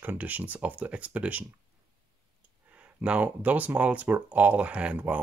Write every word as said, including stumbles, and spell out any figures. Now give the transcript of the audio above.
conditions of the expedition. Now, those models were all hand wound.